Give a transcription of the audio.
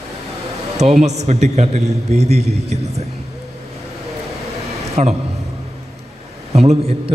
Thomas വെട്ടിക്കാട്ടിൽ വേദിയിലിരിക്കുന്നത്. ആണോ? നമ്മൾ ഏറ്റവും